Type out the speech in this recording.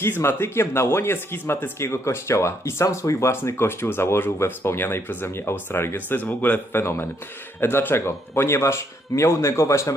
Schizmatykiem na łonie schizmatyckiego kościoła i sam swój własny kościół założył we wspomnianej przeze mnie Australii, więc to jest w ogóle fenomen. Dlaczego? Ponieważ miał negować nawet